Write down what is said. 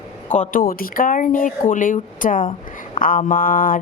কত অধিকার নিয়ে কোলে উঠতা আমার।